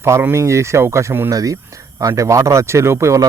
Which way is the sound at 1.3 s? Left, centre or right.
Right.